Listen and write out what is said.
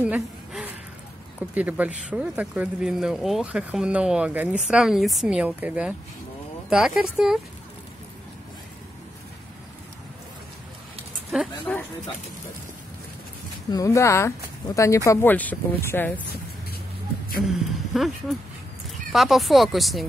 Купили большую такую длинную. Ох, их много. Не сравнить с мелкой, да? Ну. Так, Артур? Наверное, можно и так пускать. Ну да. Вот они побольше получаются. Папа фокусник.